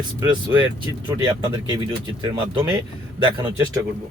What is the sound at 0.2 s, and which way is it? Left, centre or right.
Speech, centre.